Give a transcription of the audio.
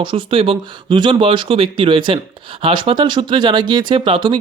অসুস্থ এবং দুজন বয়স্ক ব্যক্তি রয়েছেন। হাসপাতাল সূত্রে জানা গিয়েছে, প্রাথমিক।